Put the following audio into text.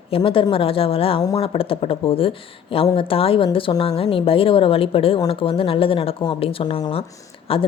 யமதர்ம ராஜாவால் அவமானப்படுத்தப்பட்ட போது அவங்க தாய் வந்து சொன்னாங்க, நீ பைரவரை வழிபடு, உனக்கு வந்து நல்லது நடக்கும் அப்படின்னு சொன்னாங்களாம். அது.